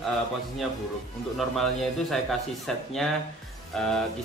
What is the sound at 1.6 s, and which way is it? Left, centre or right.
Speech, centre.